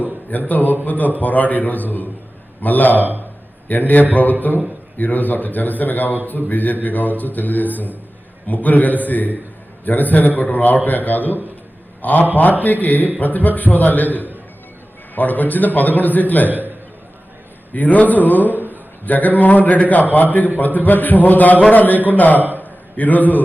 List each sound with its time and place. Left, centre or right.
0.3 s a man's voice: left
3.0 s a man's voice: right
3.7 s a man's voice: left
15.1 s a man's voice: left
16.5 s a sound: right
17.7 s a man's voice: left
18.5 s a sound: right
19.0 s a man's voice: left
22.5 s a sound: left